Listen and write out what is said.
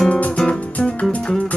(no speech)